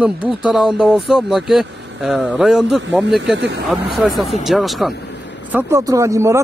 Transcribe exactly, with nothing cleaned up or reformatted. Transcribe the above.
Бул тарабында болсо мынакей райондук мамлекеттик администрациясы жайгашкан. Сатыла турган имарат.